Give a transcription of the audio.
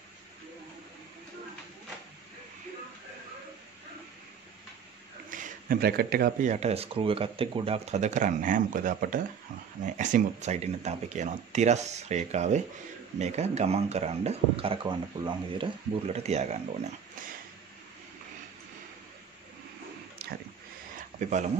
මේ බ්‍රැකට් එක අපි යට ස්ක්‍රූ එකත් එක්ක ගොඩාක් තද කරන්නේ නැහැ. මොකද අපට මේ ඇසිමුත් සයිඩ් එක නැත්නම් අපි කියනවා තිරස් රේඛාවේ මේක ගමන් කරන්න කරකවන්න පුළුවන් විදිහට බුරුලට තියාගන්න ඕනේ. හරි. අපි බලමු.